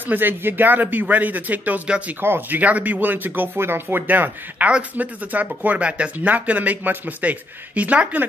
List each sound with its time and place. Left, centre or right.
0.0 s speech: right
2.2 s speech: right
2.6 s speech: right